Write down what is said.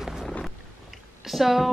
So